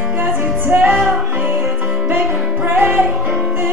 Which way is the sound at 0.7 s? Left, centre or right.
Right.